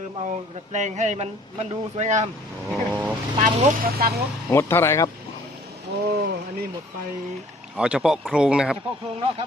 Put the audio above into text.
ติมเอาดัดแปลงให้มันดูสวยงาม อ๋อ ตามงบครับตามงบ หมดเท่าไหร่ครับ โอ้อันนี้หมดไป เอาเฉพาะโครงนะครับ เฉพาะโครงเนาะครับ